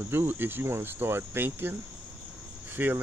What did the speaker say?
Do is you want to start thinking, feeling.